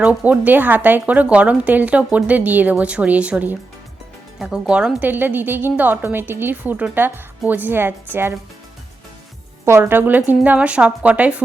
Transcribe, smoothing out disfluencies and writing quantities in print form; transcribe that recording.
ওপর দিয়ে হাতায় করে গরম তেলটা ওপর দিয়ে দিয়ে দেবো ছড়িয়ে ছড়িয়ে। দেখো গরম তেলটা দিতেই কিন্তু অটোমেটিকলি ফুটোটা বোঝা যাচ্ছে। আর পরোটাগুলো কিন্তু আমার সব কটাই।